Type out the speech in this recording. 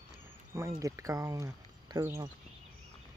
Mấy vịt con nè, thương không?